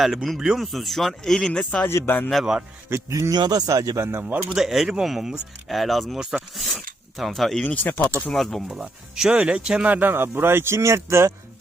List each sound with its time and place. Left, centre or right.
0.0 s speech: centre
1.8 s speech: left
2.0 s speech: left
2.4 s speech: centre
3.1 s speech: right
3.9 s speech: right
4.2 s speech: right
4.4 s speech: centre
7.6 s speech: left
8.3 s speech: centre
9.1 s speech: centre
9.9 s speech: right